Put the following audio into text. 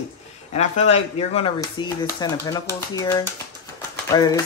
And I feel like you're going to receive this Ten of Pentacles here. Whether this